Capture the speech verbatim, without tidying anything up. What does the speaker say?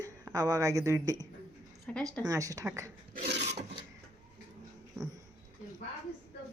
ಅವಾಗ ಆಗಿದ್ದು ಇಡ್ಲಿ. ಸಾಕಷ್ಟ. ಹಾಂ, ಅಷ್ಟು ಹಾಕು.